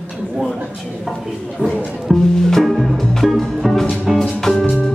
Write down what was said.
1, 2, 3, 4.